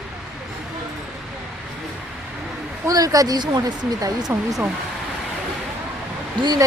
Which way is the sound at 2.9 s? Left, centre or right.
Right.